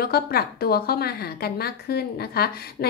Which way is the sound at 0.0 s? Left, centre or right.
Left.